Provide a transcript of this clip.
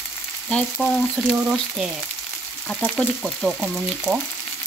大根をすりおろして、片栗粉と小麦粉。